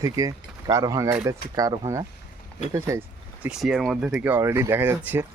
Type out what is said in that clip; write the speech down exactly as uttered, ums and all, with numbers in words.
থেকে কার ভাঙা, এটা হচ্ছে কার ভাঙা, এটা চাই চিকচিয়ার মধ্যে থেকে অলরেডি দেখা যাচ্ছে।